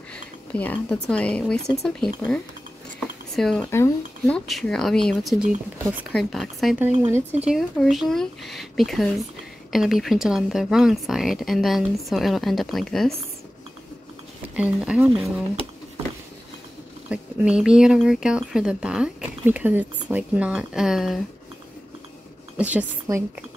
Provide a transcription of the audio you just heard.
But yeah, that's why I wasted some paper. So I'm not sure I'll be able to do the postcard backside that I wanted to do originally, because it'll be printed on the wrong side, and then so it'll end up like this. And I don't know, like maybe it'll work out for the back because it's like not a, it's just like